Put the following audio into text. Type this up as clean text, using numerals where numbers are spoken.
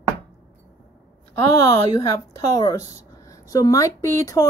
Oh, you have Taurus. So might be Taurus.